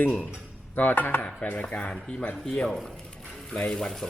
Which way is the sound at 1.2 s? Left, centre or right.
Left.